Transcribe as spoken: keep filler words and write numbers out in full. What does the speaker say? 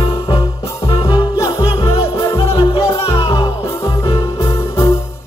Y haciendo despertar a la tierra.